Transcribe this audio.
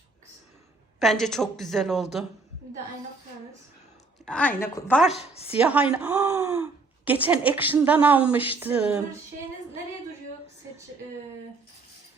Bence çok güzel oldu. Bir de ayna koyarız. Ayna var. Siyah ayna. Aa, geçen Action'dan almıştım. Dur, şeyiniz nereye duruyor? Seç.